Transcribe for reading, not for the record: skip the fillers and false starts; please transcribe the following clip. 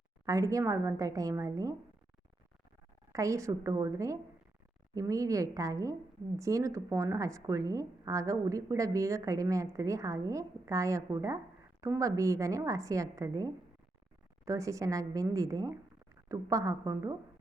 ಅಡುಗೆ ಮಾಡುವಂಥ ಟೈಮಲ್ಲಿ ಕೈ ಸುಟ್ಟು ಹೋದರೆ ಇಮಿಡಿಯೇಟಾಗಿ ಜೇನುತುಪ್ಪವನ್ನು ಹಚ್ಕೊಳ್ಳಿ. ಆಗ ಉರಿ ಕೂಡ ಬೇಗ ಕಡಿಮೆ ಆಗ್ತದೆ, ಹಾಗೆ ಗಾಯ ಕೂಡ ತುಂಬ ಬೇಗನೆ ವಾಸಿಯಾಗ್ತದೆ. ದೋಸೆ ಚೆನ್ನಾಗಿ ಬೆಂದಿದೆ. ತುಪ್ಪ ಹಾಕ್ಕೊಂಡು.